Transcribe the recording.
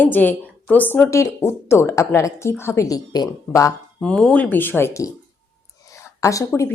যে প্রশ্নটির উত্তর আপনারা কিভাবে লিখবেন বা মূল বিষয় কি। আশা করি।